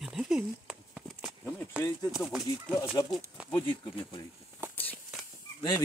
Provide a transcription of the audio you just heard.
Já nevím. Jo, mě předejte to vodítko a vodítko mě podejte. Ne.